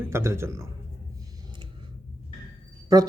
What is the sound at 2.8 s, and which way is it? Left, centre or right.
Speech, centre.